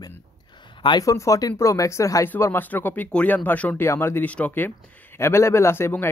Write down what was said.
IPhone 14 pro ম্যাক্সের high super master copy Korean ভার্সনটি আমাদের স্টকে অ্যাভেলেবেল আছে এবং।